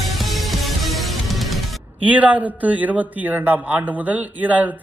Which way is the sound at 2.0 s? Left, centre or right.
Right.